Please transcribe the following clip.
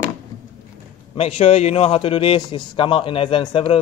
Make sure you know how to do this. It's come out in exam several